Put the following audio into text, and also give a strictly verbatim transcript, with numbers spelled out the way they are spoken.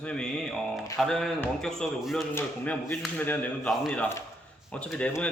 선생님이 어, 다른 원격 수업에 올려준 걸 보면 무게중심에 대한 내용도 나옵니다. 어차피 내분해.